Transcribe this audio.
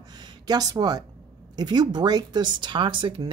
Guess what? If you break this toxic,